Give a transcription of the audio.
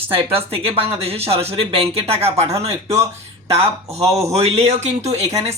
Cypress থেকে বাংলাদেশে সরাসরি ব্যাংকে টাকা পাঠানো একটু টাফ হইলেও কিন্তু এখানে।